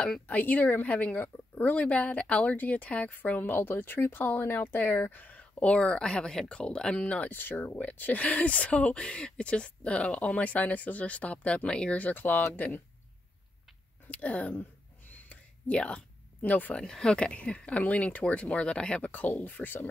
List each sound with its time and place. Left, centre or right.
0.3 s speech: left
3.3 s speech: left; by 7.0 s centre
7.0 s speech: left
7.2 s speech: left
12.0 s speech: left
14.0 s speech: left
14.5 s a sound: left
16.3 s speech: left
16.7 s speech: centre
19.1 s speech: left